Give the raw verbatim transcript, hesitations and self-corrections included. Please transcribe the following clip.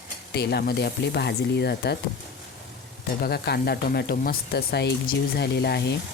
तेलामध्ये आपले भाजली जातात. तर बघा, कांदा टोमॅटो मस्त असा एकजीव झालेला आहे.